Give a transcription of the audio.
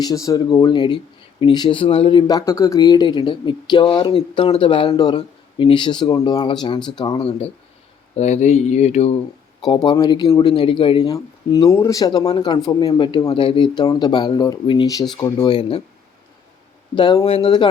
Vinicius ഒരു goal നേടി. Vinicius നല്ലൊരു ഇമ്പാക്റ്റൊക്കെ ക്രിയേറ്റ് ചെയ്തിട്ടുണ്ട്. മിക്കവാറും ഇത്തവണത്തെ ബാലൻഡോർ വിനീഷ്യസ് കൊണ്ടുപോകാനുള്ള ചാൻസ് കാണുന്നുണ്ട്. അതായത് ഈ ഒരു കോപ്പ അമേരിക്കയും കൂടി നേടിക്കഴിഞ്ഞാൽ 100% കൺഫേം ചെയ്യാൻ പറ്റും, അതായത് ഇത്തവണത്തെ ബാലൻഡോർ വിനീഷ്യസ് കൊണ്ടുപോയെന്ന്. ഇതാവും എന്നത്.